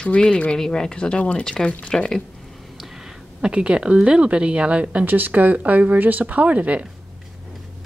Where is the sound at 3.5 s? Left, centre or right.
Centre.